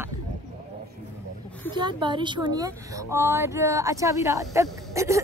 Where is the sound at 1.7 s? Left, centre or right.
Centre.